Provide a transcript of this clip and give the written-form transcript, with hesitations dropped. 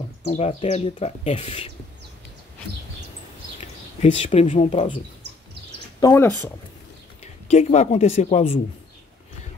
Então vai até a letra F. Esses prêmios vão para azul. Então, olha só. O que que vai acontecer com o azul?